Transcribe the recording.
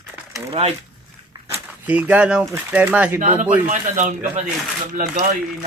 Alright. Siga ng sistema si Buboy. Inaano pa naman kita doon, kapatid? Sa vlog ko,